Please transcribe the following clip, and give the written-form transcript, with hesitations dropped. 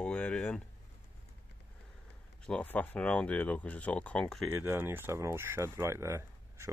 Whole area in. There's a lot of faffing around here though, because it's all concreted there, and they used to have an old shed right there. So